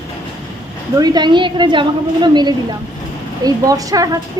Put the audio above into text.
দড়ি টাঙিয়ে এখানে জামা কাপড়গুলো মেলে দিলাম। এই বর্ষার হাত।